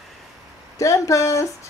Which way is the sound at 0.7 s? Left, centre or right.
Left.